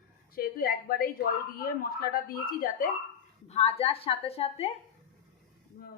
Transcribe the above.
সেহেতু একবারেই জল দিয়ে মশলাটা দিয়েছি, যাতে ভাজার সাথে সাথে।